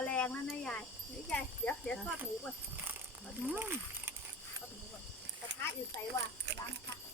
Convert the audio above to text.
แรงแล้วนะยายนี่ยายเดี๋ยวทอดหมูก่อน ทอดหมูก่อน ทอดหมูก่อนกระทะอยู่ใส่ว่ะไปล้างกระทะ